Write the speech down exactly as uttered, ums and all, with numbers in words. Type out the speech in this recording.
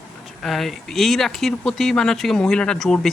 আহ, এই রাখির প্রতি মানে হচ্ছে কি মহিলারা জোর বেশি।